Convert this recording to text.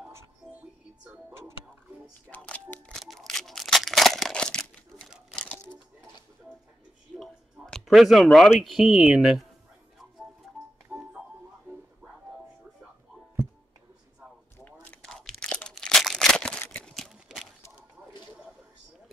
Prism, Robbie Keane.